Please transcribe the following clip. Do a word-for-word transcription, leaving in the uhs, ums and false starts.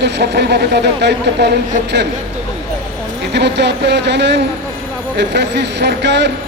সফলভাবে তাদের দায়িত্ব পালন করছেন। ইতিমধ্যে আপনারা জানেন, এই ফ্যাসিস্ট সরকার।